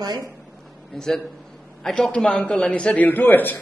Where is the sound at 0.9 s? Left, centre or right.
Centre.